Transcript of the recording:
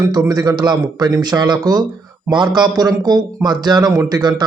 9 గంటల 30 నిమిషాలకు, మార్కాపురంకు మధ్యాహ్నం 1 గంట.